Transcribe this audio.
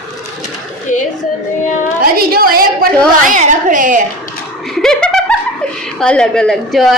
હજી જો એક પન્નું તો અહીંયા રખડે. અલગ અલગ જો.